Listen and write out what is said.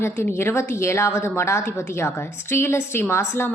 27வது மடாதிபதியாக Srila Sri Masilamani.